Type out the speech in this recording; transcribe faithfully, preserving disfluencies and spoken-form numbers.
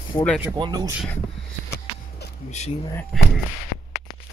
Four electric windows. You see that?